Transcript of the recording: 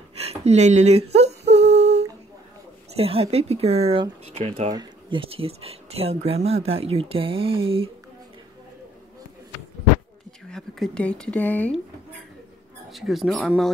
Layla, say hi, baby girl. She's trying to talk. Yes, she is. Tell Grandma about your day. Did you have a good day today? She goes, no, I'm all